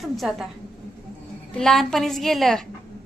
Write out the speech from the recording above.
तुमचं आता ते लहानपणीच गेलं.